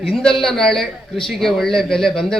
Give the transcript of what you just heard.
ಇಂದಲ್ಲ ನಾಳೆ ಕೃಷಿಗೆ ಒಳ್ಳೆ ಬೆಲೆ ಬಂದೇ.